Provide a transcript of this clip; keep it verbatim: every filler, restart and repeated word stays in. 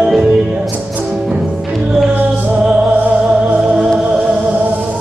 Arena.